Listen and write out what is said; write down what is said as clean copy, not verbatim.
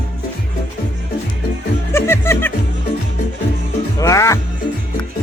વાહ.